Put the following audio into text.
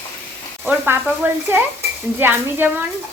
ওর পাপা বলছে যে আমি যেমন